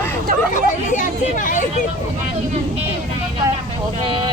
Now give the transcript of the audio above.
จะไปเรียนใช่ไหม โอเค